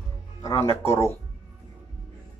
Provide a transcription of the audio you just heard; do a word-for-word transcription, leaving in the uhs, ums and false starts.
Rannekoru.